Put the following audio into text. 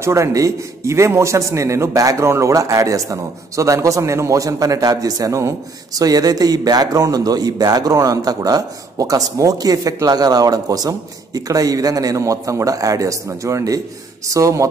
చూడండి, ఇవే మోషన్స్ నేను బ్యాక్గ్రౌండ్ లో కూడా యాడ్ చేస్తాను. సో దానికోసం నేను మోషన్ పైన ట్యాప్ చేశాను. సో ఏదైతే ఈ బ్యాక్గ్రౌండ్ ఉందో ఈ బ్యాక్గ్రౌండ్ అంతా కూడా ఒక స్మోకీ ఎఫెక్ట్ లాగా రావడం కోసం ఇక్కడ ఈ విధంగా నేను మొత్తం కూడా యాడ్ చేస్తున్నాను. చూడండి, సో.